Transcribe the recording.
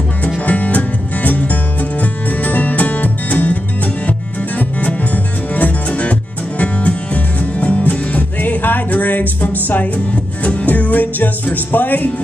They hide their eggs from sight, do it just for spite.